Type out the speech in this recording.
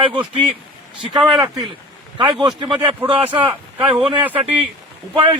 काही गोष्टी शिकाव्या लागतील, काही गोष्टीमध्ये पुढं असं काय होऊ नये यासाठी उपाय.